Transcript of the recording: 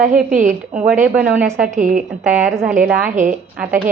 हे पीठ वडे बनवण्यासाठी तयार झालेलं आहे. आता हे.